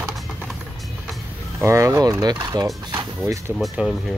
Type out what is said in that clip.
Alright, I'm going next stop. Just wasting my time here.